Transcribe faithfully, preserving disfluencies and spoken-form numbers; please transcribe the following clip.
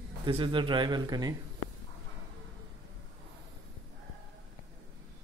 This is the dry balcony.